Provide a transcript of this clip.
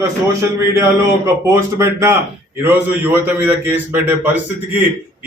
Social మీడియాలో ఒక post పెట్టినా ఈరోజు యువత మీద కేసు పెట్టే పరిస్థితికి.